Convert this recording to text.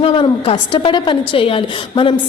మనం కష్టపడే పని చేయాలి. మనం.